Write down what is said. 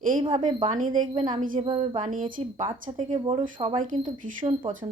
এইভাবে বানিয়ে দেখবেন, আমি যেভাবে বানিয়েছি, বাচ্চা থেকে বড় সবাই কিন্তু ভীষণ পছন্দ।